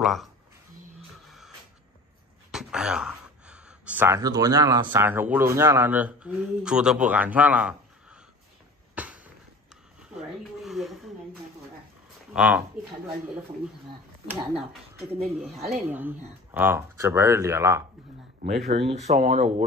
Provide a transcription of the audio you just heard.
了。哎呀，30多年了，35、6年了，这住的不安全了。这有裂个缝，你看这啊！你看这裂个缝，你看看，你看那这给那裂下来了，你看。啊，这边也裂了。没事，你少往这屋。